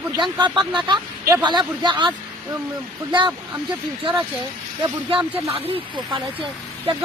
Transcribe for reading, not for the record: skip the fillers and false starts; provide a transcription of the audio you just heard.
भुरग्यांक कळपाक नाका? हे फाल्यां भुरगे आज फुडल्या आमच्या फ्युचराचे, हे भुरगे आमचे नागरीक फाल्यांचे ते.